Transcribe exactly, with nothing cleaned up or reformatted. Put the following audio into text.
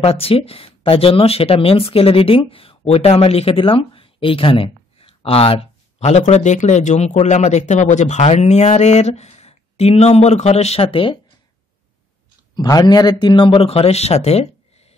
পাচ্ছি, তাই জন্য সেটা মেন স্কেলের রিডিং, ওইটা আমরা লিখে দিলাম এইখানে। আর ভালো করে দেখলে, জুম করলে আমরা দেখতে পাবো যে ভার্নিয়ারের তিন নম্বর ঘরের সাথে ভার্নিয়ারের তিন নম্বর ঘরের সাথে।